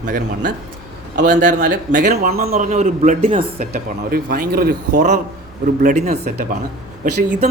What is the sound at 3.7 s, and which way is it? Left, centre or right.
A man's voice, right.